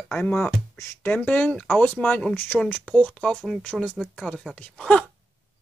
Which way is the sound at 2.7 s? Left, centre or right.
Left.